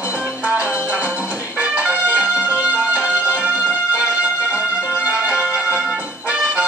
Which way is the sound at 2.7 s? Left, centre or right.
Right.